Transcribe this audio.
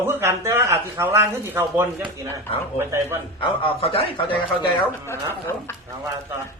คือกันแต่ว่าอาจสิเข้าล่างหรือสิเข้าบนจังซี่นะ เอา เข้าใจบ่ เอาเข้าใจเข้าใจก็เข้าใจเอา เอาว่าต่อ